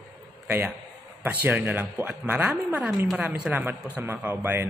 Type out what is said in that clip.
Kaya pa-share na lang po at maraming maraming maraming salamat po sa mga kababayan.